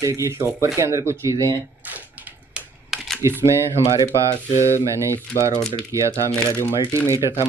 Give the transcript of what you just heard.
एक ये शॉपर के अंदर कुछ चीज़ें हैं। इसमें हमारे पास मैंने इस बार ऑर्डर किया था, मेरा जो मल्टीमीटर था।